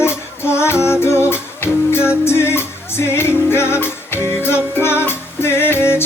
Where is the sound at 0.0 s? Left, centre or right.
Left.